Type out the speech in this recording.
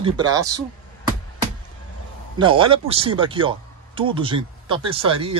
De braço. Não, olha por cima aqui, ó. Tudo, gente. Tapeçaria.